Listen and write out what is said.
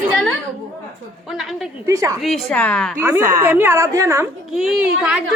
জানো ওর নামটা কি? তৃষা। তৃষা। আমি ওকে এমনি আরাধ্যা নাম। কি কার?